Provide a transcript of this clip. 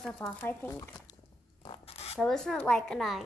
Stuff off, I think. That was not like a 9.